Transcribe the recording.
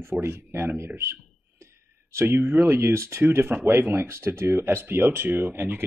40 nanometers. So you really use two different wavelengths to do SpO2, and you could